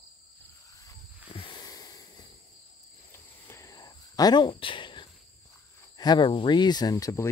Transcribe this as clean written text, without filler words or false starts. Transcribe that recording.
I don't have a reason to believe.